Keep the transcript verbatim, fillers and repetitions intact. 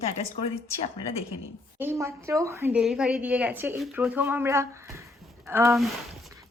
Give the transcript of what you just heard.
Attach করে দিচ্ছি, আপনারা দেখে নিন। এই মাত্র ডেলিভারি দিয়ে গেছে। এই প্রথম আমরা।